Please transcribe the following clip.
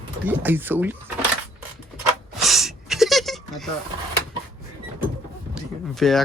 ती आई चवली. आता. बॅग.